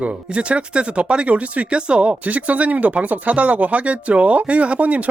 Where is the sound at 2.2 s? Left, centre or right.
Right.